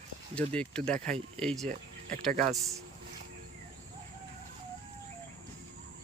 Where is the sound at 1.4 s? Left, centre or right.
Centre.